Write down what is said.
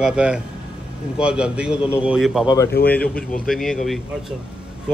आता है। इनको आप जानते ही हो दोनों को, ये पापा बैठे हुए हैं जो कुछ बोलते नहीं है कभी। अच्छा। तो।